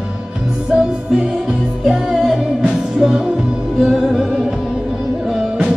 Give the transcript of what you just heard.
Something is getting stronger.